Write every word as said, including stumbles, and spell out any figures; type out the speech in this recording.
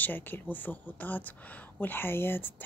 المشاكل والضغوطات والحياة.